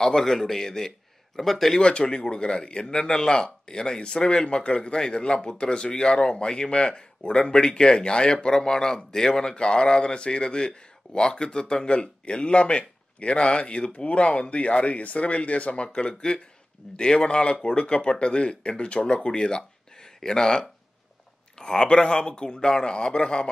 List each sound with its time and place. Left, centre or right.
0.0 s a man's voice: centre
1.8 s speech: left